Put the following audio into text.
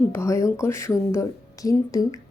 ভয়ঙ্কর সুন্দর, কিন্তু